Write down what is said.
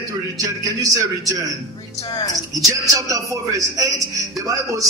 To return. Can you say return? Return. In James chapter 4 verse 8, the Bible